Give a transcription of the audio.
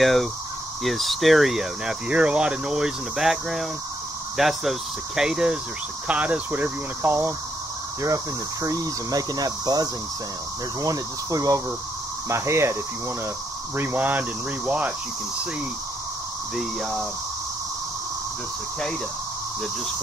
Is stereo. Now, if you hear a lot of noise in the background, that's those cicadas or cicadas, whatever you want to call them. They're up in the trees and making that buzzing sound. There's one that just flew over my head. If you want to rewind and rewatch, you can see the cicada that just